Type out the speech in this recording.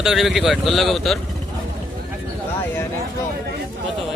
কত করে বিক্রি করেন গোল্লা কবুতর? কত?